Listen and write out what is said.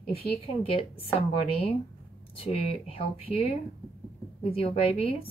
If you can get somebody to help you with your babies.